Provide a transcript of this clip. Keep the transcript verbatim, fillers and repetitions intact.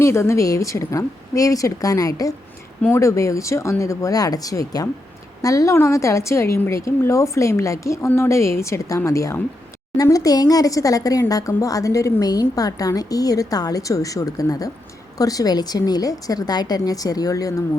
ഇനി ഇതൊന്ന് വേവിച്ചെടുക്കണം. വേവിച്ചെടുക്കാനായിട്ട് മൂടി ഉപയോഗിച്ച് ഒന്നിതുപോലെ അടച്ചു വയ്ക്കാം. നല്ലോണം ഒന്ന് തിളച്ച് കഴിയുമ്പോഴേക്കും ലോ ഫ്ലെയിമിലാക്കി ഒന്നുകൂടെ വേവിച്ചെടുത്താൽ മതിയാവും. നമ്മൾ തേങ്ങ അരച്ച് തലക്കറി ഉണ്ടാക്കുമ്പോൾ അതിന്റെ ഒരു മെയിൻ പാർട്ടാണ് ഈ ഒരു താളിച്ചൊഴിച്ചു കൊടുക്കുന്നത്. കുറച്ച് വെളിച്ചെണ്ണയിൽ ചെറുതായിട്ടരിഞ്ഞ ചെറിയുള്ളി ഒന്ന്.